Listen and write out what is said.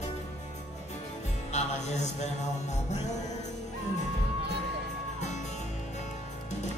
Mama just been on my mind.